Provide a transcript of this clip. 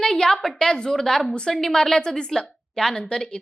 या पट्ट्यात जोरदार मुसंडी मारल्याचं दिसलं. त्यानंतर.